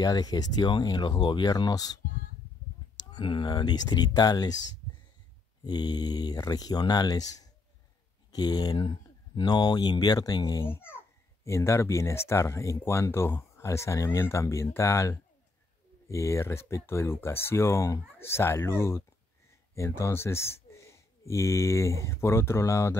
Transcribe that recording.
De gestión en los gobiernos distritales y regionales que no invierten en dar bienestar en cuanto al saneamiento ambiental, respecto a educación, salud. Entonces, y por otro lado,